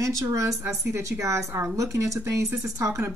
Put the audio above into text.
Adventurous. I see that you guys are looking into things. This is talking